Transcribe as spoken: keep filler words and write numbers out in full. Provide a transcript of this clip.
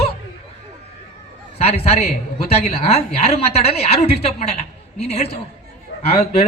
ಸಾರಿ ಸಾರಿ, ಗೊತ್ತಾಗಿಲ್ಲ. ಆ? ಯಾರು ಮಾತಾಡಲ್ಲ, ಯಾರು ಡಿಸ್ಟರ್ಬ್ ಮಾಡಲ್ಲ, ನೀನು ಹೇಳ್ತಾ ಹೋಗು. ಆವತ್ತು.